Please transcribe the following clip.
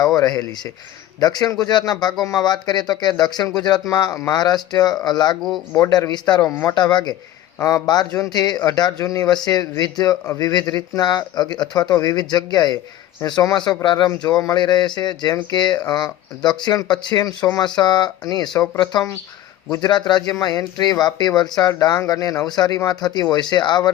રહેલી છે. દક્ષિણ ગુજરાતના ભાગોમાં વાત કરીએ તો કે દક્ષિણ ગુજરાતમાં મહારાષ્ટ્ર લાગુ બોર્ડર વિસ્તારો મોટાભાગે 12 જૂનથી 18 જૂનની વચ્ચે વિવિધ વિવિધ રીતના અથવા તો વિવિધ જગ્યાએ ચોમાસું પ્રારંભ જોવા મળી રહે છે. જેમ કે દક્ષિણ પશ્ચિમ ચોમાસાની સૌપ્રથમ ગુજરાત રાજ્યમાં એન્ટ્રી વાપી, વલસાડ, ડાંગ અને નવસારીમાં થતી હોય છે. આ.